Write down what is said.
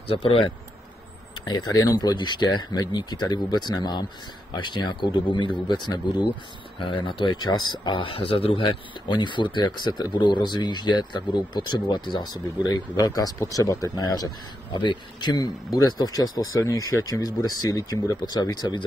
Za prvé, je tady jenom plodiště, medníky tady vůbec nemám a ještě nějakou dobu mít vůbec nebudu, na to je čas. A za druhé, oni furt, jak se budou rozjíždět, tak budou potřebovat ty zásoby, bude jich velká spotřeba teď na jaře. Aby čím bude to včelstvo silnější a čím víc bude sílit, tím bude potřeba víc a víc.